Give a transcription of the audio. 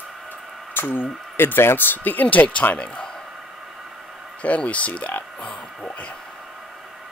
to advance the intake timing. Can we see that? Oh boy.